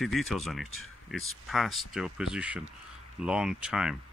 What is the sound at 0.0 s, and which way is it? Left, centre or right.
Speech, centre.